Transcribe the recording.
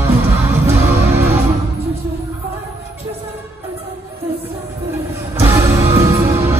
(no speech)